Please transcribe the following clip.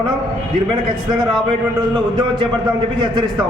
దీనిపైన ఖచ్చితంగా రాబోయేటువంటి రోజుల్లో ఉద్యమం చేపడతామని చెప్పి హెచ్చరిస్తాం.